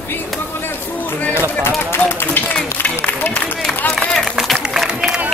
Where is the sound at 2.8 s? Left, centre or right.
Left.